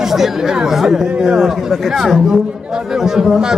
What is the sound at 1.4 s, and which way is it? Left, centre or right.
A man's voice, centre.